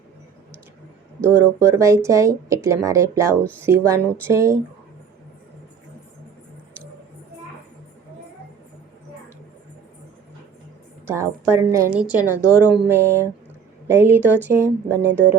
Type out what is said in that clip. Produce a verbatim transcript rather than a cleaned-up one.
દોરો પોરવાઈ જાય એટલે મારે બ્લાઉઝ સીવવાનું છે. તો આ ઉપર ને નીચેનો દોરો મેં લઈ લીધો છે. બંને દોરો.